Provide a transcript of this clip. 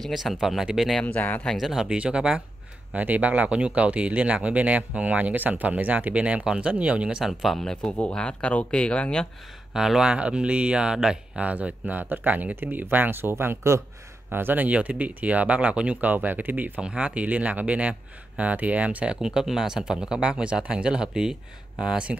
Những cái sản phẩm này thì bên em giá thành rất là hợp lý cho các bác. Đấy, thì bác nào có nhu cầu thì liên lạc với bên em. Ngoài những cái sản phẩm này ra thì bên em còn rất nhiều những cái sản phẩm này phục vụ hát karaoke các bác nhé. Loa, âm ly, đẩy, rồi tất cả những cái thiết bị vang số, vang cơ, rất là nhiều thiết bị. Thì bác nào có nhu cầu về cái thiết bị phòng hát thì liên lạc với bên em, thì em sẽ cung cấp sản phẩm cho các bác với giá thành rất là hợp lý. Xin.